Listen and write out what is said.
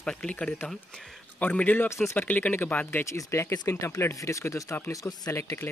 पर क्लिक कर देता हूँ और मिडिल ऑप्शन पर क्लिक करने के बाद गाइस इस black screen template videos को दोस्तों आपने इसको सेलेक्ट कर।